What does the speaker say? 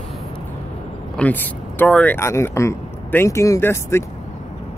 I'm thinking that's the